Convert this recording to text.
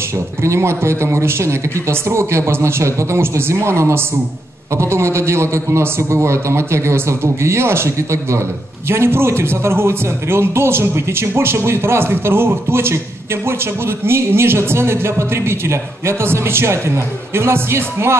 Принимать по этому решение, какие-то сроки обозначать, потому что зима на носу, а потом это дело, как у нас все бывает, там оттягивается в долгий ящик и так далее. Я не против за торговый центр, и он должен быть. И чем больше будет разных торговых точек, тем больше будут ниже цены для потребителя. И это замечательно. И у нас есть масса.